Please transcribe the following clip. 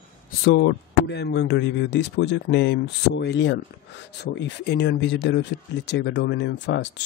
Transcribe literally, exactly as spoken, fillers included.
So today I'm going to review this project named Soalien. So if anyone visit their website, please check the domain name first.